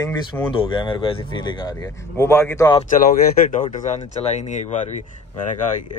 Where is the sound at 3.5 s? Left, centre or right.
Left.